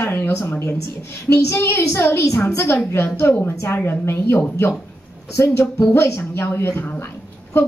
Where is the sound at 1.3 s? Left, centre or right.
Left.